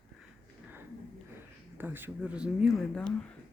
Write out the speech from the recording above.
Так, щоб ви розуміли, да?